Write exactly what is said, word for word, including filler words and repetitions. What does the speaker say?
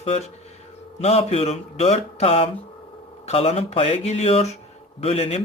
Ne yapıyorum? dört tam kalanın paya geliyor. Bölenim.